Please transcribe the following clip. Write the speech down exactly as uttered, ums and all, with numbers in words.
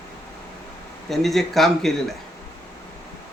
त्यांनी जे काम केलेलं आहे.